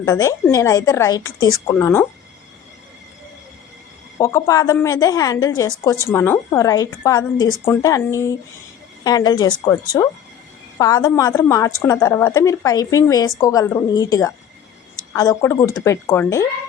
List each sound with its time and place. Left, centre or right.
0.0 s a woman's voice: centre
4.2 s a woman's voice: centre